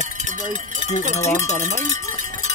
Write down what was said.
Very scooting along.